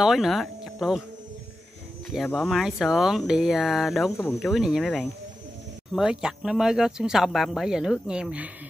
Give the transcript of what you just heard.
Tối nữa chặt luôn. Giờ bỏ máy xuống đi đốn cái bùn chuối này nha mấy bạn. Mới chặt nó mới rớt xuống sông bạn, bởi giờ nước nhem.